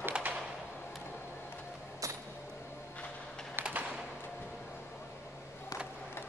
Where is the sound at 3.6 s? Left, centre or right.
Right.